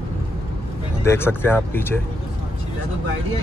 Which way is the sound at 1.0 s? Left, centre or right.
Centre.